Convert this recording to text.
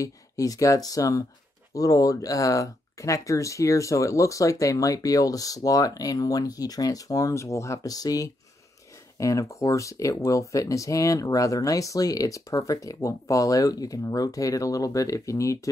He's got some little connectors here, so it looks like they might be able to slot in when he transforms. We'll have to see. And of course, it will fit in his hand rather nicely. It's perfect. It won't fall out. You can rotate it a little bit if you need to.